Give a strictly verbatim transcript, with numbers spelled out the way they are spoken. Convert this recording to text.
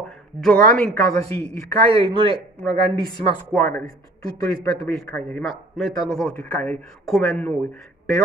Giocavamo in casa, sì, il Cagliari non è una grandissima squadra, tutto rispetto per il Cagliari, ma non è tanto forte il Cagliari come a noi. Però.